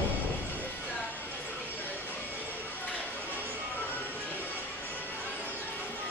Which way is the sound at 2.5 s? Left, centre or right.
Left.